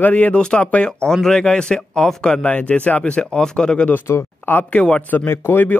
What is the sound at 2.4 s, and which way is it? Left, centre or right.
Speech, left.